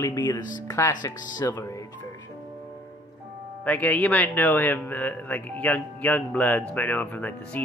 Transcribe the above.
Be this classic Silver Age version. Like, you might know him, like Youngbloods might know him from like the